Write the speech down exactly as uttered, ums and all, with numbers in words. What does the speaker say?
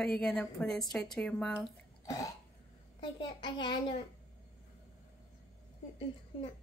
Are you gonna put it straight to your mouth? Like that. Okay, I know it. Mm-mm, no.